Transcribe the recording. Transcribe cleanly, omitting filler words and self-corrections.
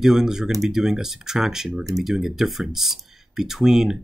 Doing is we're going to be doing a subtraction. We're going to be doing a difference between